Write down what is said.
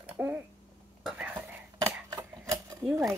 Come out of there. Yeah. You like.